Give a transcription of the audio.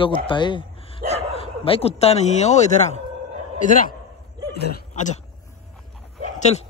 कुत्ता है भाई, कुत्ता नहीं है वो। इधर आ, इधर आ, इधर आ, आजा, चल।